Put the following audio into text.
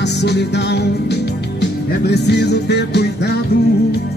Solidão, é preciso ter cuidado.